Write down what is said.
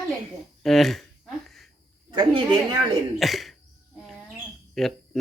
เล่นเด้ เออ ก็นี่เด้แนวเล่น เออ เอิด